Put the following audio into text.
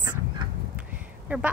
They're